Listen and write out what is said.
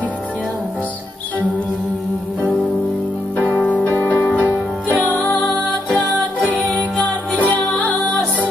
Νυχτιάς ζωή. Κράτα την καρδιά σου.